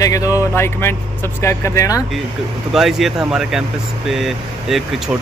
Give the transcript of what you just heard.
लगे तो like comment subscribe कर देना। तो गाइस ये था हमारे कैंपस पे एक छोटा।